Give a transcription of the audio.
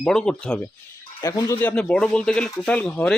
বড় করতে হবে। এখন যদি আপনি বড় বলতে গেলে টোটাল ঘরে।